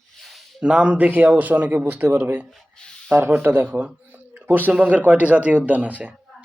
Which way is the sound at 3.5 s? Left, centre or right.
Right.